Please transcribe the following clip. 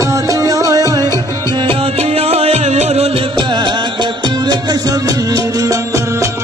نیازی آیا اے، نیازی آیا اے، او رولے پے گئے پورے کشمیر اندر۔